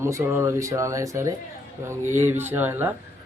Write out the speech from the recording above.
ముసలి విషయం అయినా సరే, ఏ విషయం అయినా.